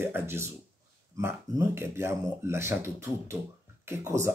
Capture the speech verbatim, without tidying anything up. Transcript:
A Gesù, ma noi che abbiamo lasciato tutto, che cosa